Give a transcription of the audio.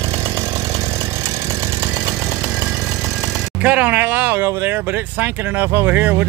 Cut on that log over there, but it's sinking enough over here. We'll